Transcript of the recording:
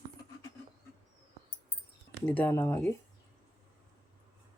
ನಿಧಾನವಾಗಿ.